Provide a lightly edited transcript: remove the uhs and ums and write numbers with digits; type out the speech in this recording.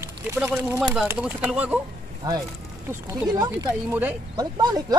Di pa na ko nimo human ba tungod sa kaluwag oh. Ay, Tus kutob lang. Kita imo day. Balik-balik lang.